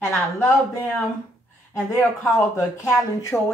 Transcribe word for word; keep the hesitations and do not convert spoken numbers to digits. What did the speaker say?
And I love them. And they are called the Kalanchoe.